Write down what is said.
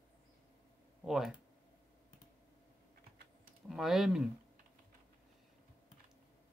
Ué. Calma aí, menino.